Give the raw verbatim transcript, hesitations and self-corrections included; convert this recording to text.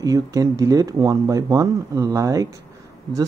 You can delete one by one, like just.